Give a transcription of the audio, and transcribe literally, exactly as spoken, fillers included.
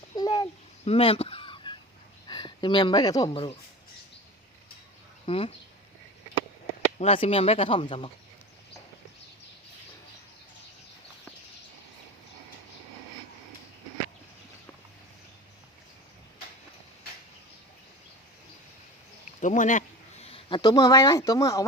แม่ แม่ม สิแม่มใบกระท่อมบ่ลูก หืม เวลาสิแม่มใบกระท่อมซะบ่ ตัวมือเนี่ย อ่ะตัวมือไว้ไว้ตัวมือออก